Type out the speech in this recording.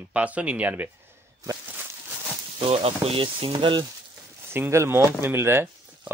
599। तो आपको ये सिंगल मॉन्क में मिल रहा है।